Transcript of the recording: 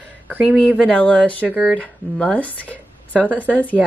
Creamy vanilla sugared musk. Is that what that says? Yeah.